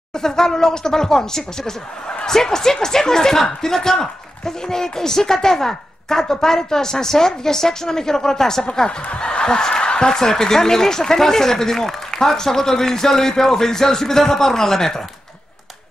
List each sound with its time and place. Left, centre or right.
0.1 s speech: centre
9.2 s speech: left; by 15.0 s centre